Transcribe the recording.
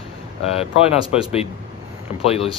Probably not supposed to be completely